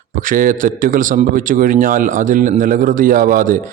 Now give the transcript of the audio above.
പക്ഷേ തെറ്റുകൾ സംഭവിച്ചു കഴിഞ്ഞാൽ അതിൽ നിലകൃതിയാവാതെ.